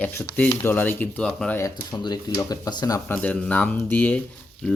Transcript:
$123 কিন্তু আপনারা এত সুন্দর একটি লকেট পাচ্ছেন আপনাদের নাম দিয়ে।